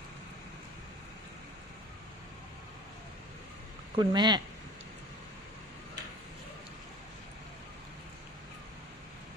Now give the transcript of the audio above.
คุณแม่